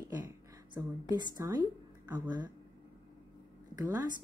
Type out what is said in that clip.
Air. So this time, our glass